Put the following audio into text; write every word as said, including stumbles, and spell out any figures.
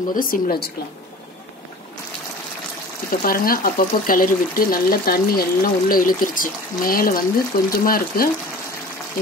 போது சிம்மில் வச்சுக்கலாம். இப்போ பாருங்கள், அப்பப்போ கிளறி விட்டு நல்லா தண்ணி எல்லாம் உள்ளே இழுத்துருச்சு. மேலே வந்து கொஞ்சமாக இருக்குது.